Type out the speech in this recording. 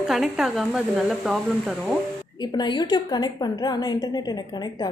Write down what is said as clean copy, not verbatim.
Connect ஆகாமல் அது நல்ல ப்ராப்ளம் தரும். இப்போ நான் யூடியூப் கனெக்ட் பண்ணுறேன், ஆனால் இன்டர்நெட் எனக்கு கனெக்ட் ஆகல.